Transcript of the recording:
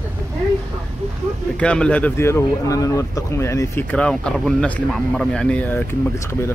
كامل الهدف ديالو هو اننا نعطيكم يعني فكرة ونقربوا الناس اللي ما عمرهم يعني كما قلت قبيلة.